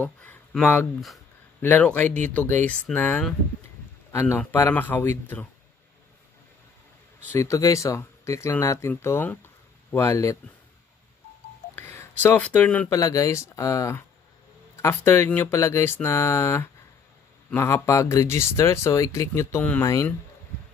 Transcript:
Maglaro kayo dito guys ng ano, para maka-withdraw. So ito guys, oh, click lang natin tong wallet. So after nun pala guys, after nyo pala guys na makapag-register, so i-click nyo tong mine.